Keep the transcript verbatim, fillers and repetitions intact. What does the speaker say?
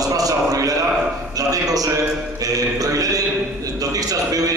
Zwłaszcza o brojlerach, dlatego że brojlery dotychczas były